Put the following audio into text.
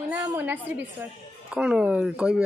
ମୋ ନାଁ ମୋନାଶ୍ରୀ ବିଶ୍ୱାଳ। କ'ଣ କହିବେ?